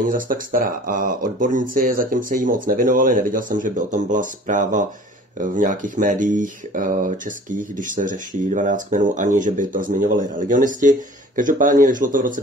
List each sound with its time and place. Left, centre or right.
0.0 s speech: right